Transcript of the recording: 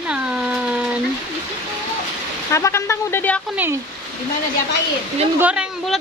Apa kentang udah di aku nih? Gimana diapain? Ini goreng bulat.